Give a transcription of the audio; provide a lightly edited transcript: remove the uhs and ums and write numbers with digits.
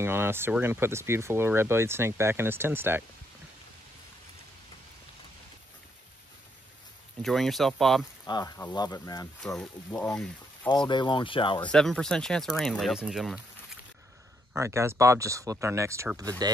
On us, so we're gonna put this beautiful little red-bellied snake back in his 10 stack. Enjoying yourself, Bob? I love it, man. It's a long, all day long shower. 7% chance of rain, ladies and gentlemen. All right, guys, Bob just flipped our next herp of the day.